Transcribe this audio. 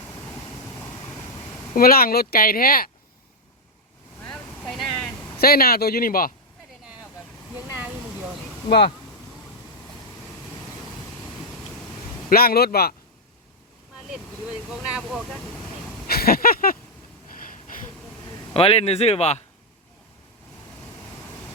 มาล้างรถไก่แท้ มาใส่นา ใส่นาตัวอยู่นี่บ่ ใส่นาแบบเลี้ยงนาอยู่หมู่เดียวนี่ บ่ล้างรถบ่ มาเล่นอยู่ด้วยกองนาบ่ออกซะ มาเล่นซื่อๆบ่